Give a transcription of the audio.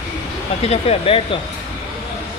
Aqui já foi aberto, ó.